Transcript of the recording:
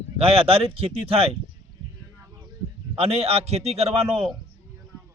ગાય આધારિત ખેતી થાય અને આ ખેતી કરવાનો.